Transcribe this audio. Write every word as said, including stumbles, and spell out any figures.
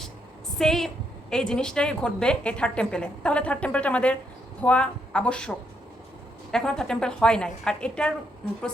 সেই এই জিনিসটাই ঘটবে এই থার্ড টেম্পেলে। তাহলে থার্ড টেম্পলটা আমাদের হওয়া আবশ্যক। এখনও থার্ড টেম্পল হয় নাই। আর এটার।